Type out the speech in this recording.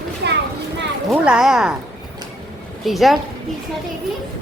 હું લાયા T shirt? T shirt એકલી.